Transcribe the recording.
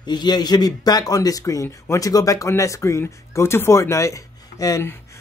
Yeah, you should be back on the screen. Once you go back on that screen, go to Fortnite and